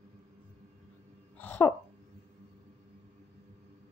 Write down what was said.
خب.